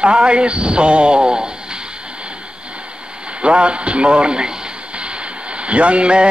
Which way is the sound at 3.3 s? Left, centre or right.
Right.